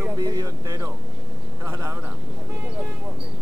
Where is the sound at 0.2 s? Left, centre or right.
Right.